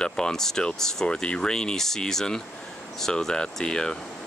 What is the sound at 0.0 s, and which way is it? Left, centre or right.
Speech, centre.